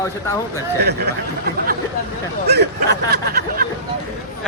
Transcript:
આવશે તો શું કરશે?